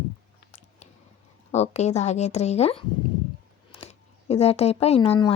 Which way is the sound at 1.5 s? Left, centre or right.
Left.